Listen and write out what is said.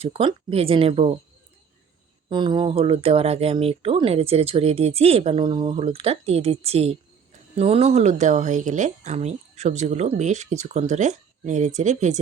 কিছুক্ষণ ভেজে নেব। নুন ও হলুদ দেওয়ার আগে আমি একটু নেড়েচেড়ে ছড়িয়ে দিয়েছি। এবার নুন ও হলুদটা দিয়ে দিচ্ছি। নুন ও হলুদ দেওয়া হয়ে গেলে আমি সবজিগুলো বেশ কিছুক্ষণ ধরে নেড়েচেড়ে ভেজে।